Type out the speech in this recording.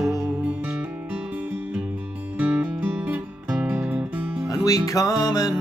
And we come and